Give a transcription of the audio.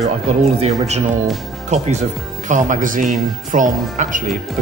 I've got all of the original copies of Car Magazine from actually